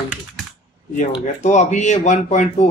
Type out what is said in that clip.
ये हो गया। तो अभी ये 1.2।